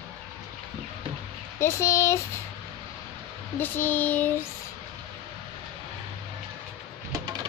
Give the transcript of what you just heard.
This is.